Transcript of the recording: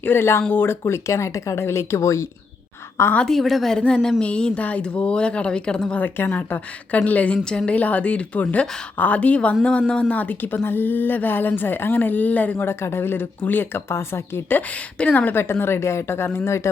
ഇവരെല്ലാം കൂടെ കുളിക്കാനായിട്ട് കടവിലേക്ക് പോയി. ആദ്യം ഇവിടെ വരുന്ന തന്നെ മെയിൻ ഇതാ ഇതുപോലെ കടവിൽ കിടന്ന് പതയ്ക്കാനാട്ടോ. കണ്ടില്ലേ, ജിൻചണ്ടയിൽ ആദ്യം ഇരിപ്പുണ്ട്. ആദ്യം വന്ന് വന്ന് വന്ന് ആദ്യക്കിപ്പോൾ നല്ല ബാലൻസായി. അങ്ങനെ എല്ലാവരും കൂടെ കടവിലൊരു കുളിയൊക്കെ പാസ്സാക്കിയിട്ട് പിന്നെ നമ്മൾ പെട്ടെന്ന് റെഡി ആയിട്ടോ. കാരണം ഇന്ന് പോയിട്ട്.